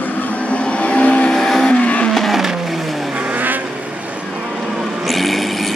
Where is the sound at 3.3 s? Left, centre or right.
Right.